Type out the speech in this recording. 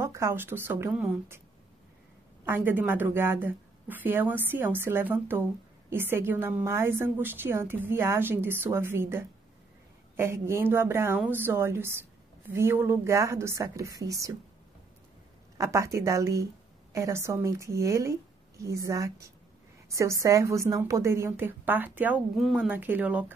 Holocausto sobre um monte. Ainda de madrugada, o fiel ancião se levantou e seguiu na mais angustiante viagem de sua vida. Erguendo Abraão os olhos, viu o lugar do sacrifício. A partir dali, era somente ele e Isaque. Seus servos não poderiam ter parte alguma naquele holocausto.